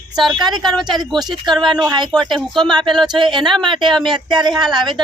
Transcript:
સરકારી કર્મચારી ઘોષિત કરવાનો હાઈકોર્ટે હુકમ આપેલો છે. એના માટે અમે અત્યારે હાલ આવેદન.